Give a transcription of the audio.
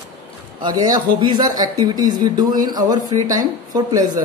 आगे है hobbies are activities we do in our free time for pleasure.